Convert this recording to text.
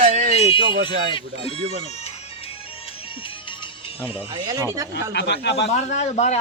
એ ચો બસે આયો બુડા વિડિયો બનો. આમ રહો. બાર ના બાર.